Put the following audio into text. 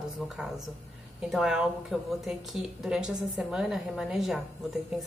No caso. Então é algo que eu vou ter que, durante essa semana, remanejar. Vou ter que pensar.